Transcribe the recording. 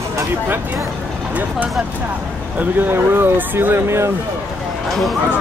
Have you prepped yet? Yep. Close up shop. Have a good day, Will. See you later, man.